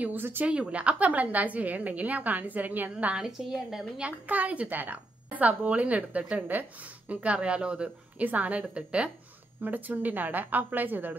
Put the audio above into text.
Use ചെയ്യൂല. അപ്പൊ നമ്മൾ എന്താ ചെയ്യണ്ടെങ്കിൽ ഞാൻ കാണിച്ചു തരാം. എന്താണ് ചെയ്യേണ്ടതെന്ന് ഞാൻ കാണിച്ചു തരാം. സബോളിൻ എടുത്തിട്ടുണ്ട്, നിങ്ങൾക്കറിയാലോ അത്. ഈ സാധനം എടുത്തിട്ട് നമ്മുടെ ചുണ്ടിന്റെ അവിടെ അപ്ലൈ ചെയ്തെടുക്കും.